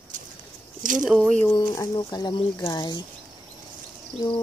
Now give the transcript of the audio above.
Yun oh, yung ano, kalamunggay. Yung